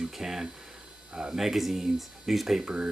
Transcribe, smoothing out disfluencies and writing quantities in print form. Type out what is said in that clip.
You can. Magazines, newspapers.